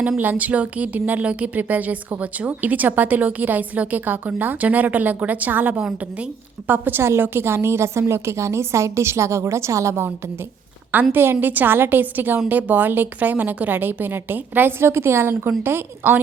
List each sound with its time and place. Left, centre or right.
0.2 s speech: right
5.7 s speech: centre
6.7 s a woman's voice: right
7.0 s a woman's voice: right
11.1 s a woman's voice: right
14.8 s a woman's voice: right